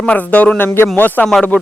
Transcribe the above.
ನಮಗೆ ಮೋಸ ಮಾಡ್ಬಿಟ್ಟು.